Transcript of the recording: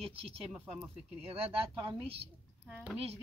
یه چیچه مفهم فکری. ایره دا تا میش. میش.